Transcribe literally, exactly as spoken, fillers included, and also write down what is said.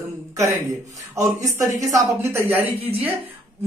करेंगे। और इस तरीके से आप अपनी तैयारी कीजिए।